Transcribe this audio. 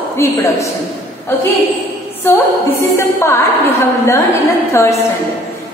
Reproduction. Okay, so this is the part we have learned in the third standard.